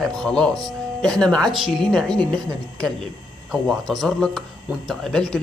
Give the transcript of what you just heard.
خلاص، إحنا ما عادش لينا عين ان إحنا نتكلم. هو اعتذر لك وانت قبلت.